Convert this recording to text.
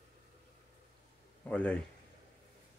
Olha aí.